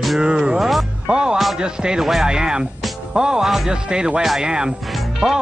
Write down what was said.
You. Oh, I'll just stay the way I am. Oh, I'll just stay the way I am. Oh.